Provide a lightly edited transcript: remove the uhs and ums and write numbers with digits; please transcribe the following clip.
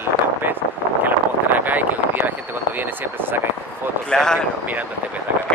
pez, que la podemos tener acá y que hoy día la gente cuando viene siempre se saca fotos, mirando este pez de acá.